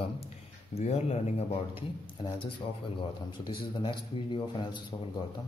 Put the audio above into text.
We are learning about the analysis of algorithm. So this is the next video of analysis of algorithm.